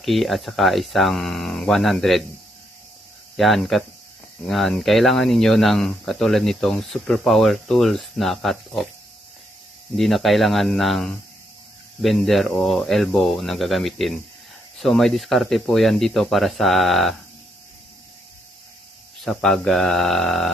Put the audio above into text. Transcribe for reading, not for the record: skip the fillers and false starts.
At saka isang 100. Yan, kailangan ninyo ng katulad nitong super power tools na cut off. Hindi na kailangan ng bender o elbow na gagamitin. So may diskarte po yan dito para sa pag